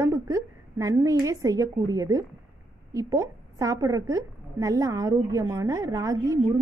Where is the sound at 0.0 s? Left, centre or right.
Centre.